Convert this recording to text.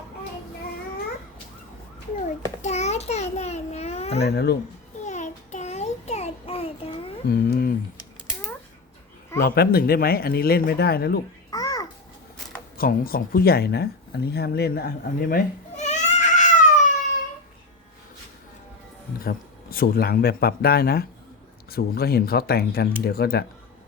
หนูจ้าแต่ไหนนะ อะไรนะลูก อยากได้แต่ไหนนะ อืม รอแป๊บหนึ่งได้ไหม อันนี้เล่นไม่ได้นะลูก ของผู้ใหญ่นะ อันนี้ห้ามเล่นนะอ่ะอันนี้ไหมนะครับ ศูนย์หลังแบบปรับได้นะ ศูนย์ก็เห็นเขาแต่งกัน เดี๋ยวก็จะ